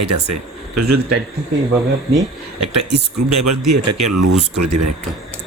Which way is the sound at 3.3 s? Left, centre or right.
Right.